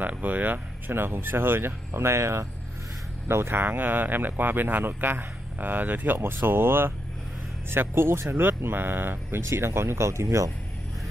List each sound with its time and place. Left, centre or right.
0.0 s speech: right
9.5 s speech: right